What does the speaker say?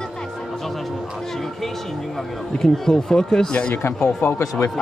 You can pull focus. Yeah, you can pull focus with.